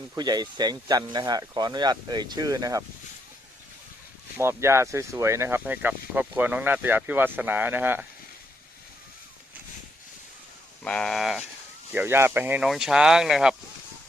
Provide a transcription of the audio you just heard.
ผู้ใหญ่แสงจันทร์นะฮะขออนุญาตเอ่ยชื่อนะครับ มอบหญ้าสวยๆนะครับ ให้กับครอบครัวน้องนาตยาพิวาสนานะฮะ มาเกี่ยวหญ้าไปให้น้องช้างนะครับ